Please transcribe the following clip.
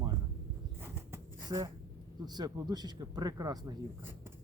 Все, тут все, плодушечка, прекрасна гілка.